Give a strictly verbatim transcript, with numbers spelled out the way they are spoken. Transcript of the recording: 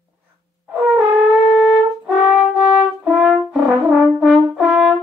(no speech)